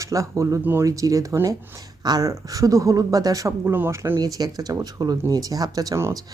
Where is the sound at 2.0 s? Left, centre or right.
Right.